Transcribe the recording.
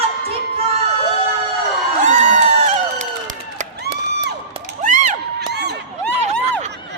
ทิพย์ค่ะ